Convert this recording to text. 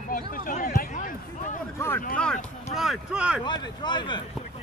Time, time, drive, drive! Drive it, drive it!